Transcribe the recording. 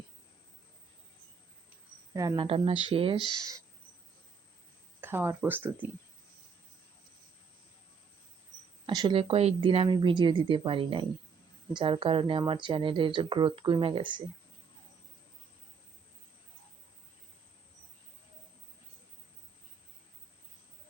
রান্না টান্না শেষ, খাওয়ার প্রস্তুতি। আসলে কয়েকদিন আমি ভিডিও দিতে পারি নাই, যার কারণে আমার চ্যানেলের গ্রোথ কমে গেছে।